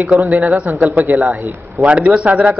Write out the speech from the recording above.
करून देण्याचा संकल्प केला आहे. वाढदिवस साजरा.